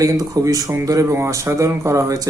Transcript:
কিন্তু খুবই সুন্দর এবং অসাধারণ করা হয়েছে।